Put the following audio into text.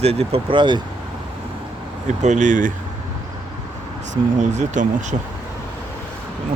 І по правій, і по лівій смузі, тому що.